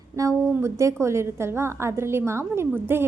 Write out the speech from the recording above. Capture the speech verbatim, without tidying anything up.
ನಾವು ಮುದ್ದೆ ಕೋಲಿರುತ್ತಲ್ವ, ಅದರಲ್ಲಿ ಮಾಮೂಲಿ ಮುದ್ದೆ.